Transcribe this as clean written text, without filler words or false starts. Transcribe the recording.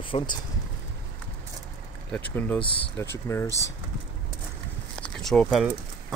Front, electric windows, electric mirrors, control panel.